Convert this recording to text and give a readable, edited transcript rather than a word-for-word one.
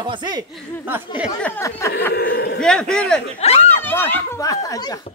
Así. Así. Bien firme. Va, va, ya.